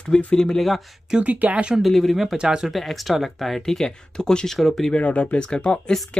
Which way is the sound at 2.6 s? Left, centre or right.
Centre.